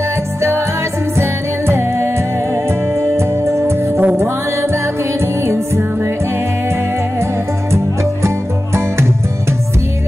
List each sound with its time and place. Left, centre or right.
0.4 s music: right
5.2 s music: right
7.7 s music: right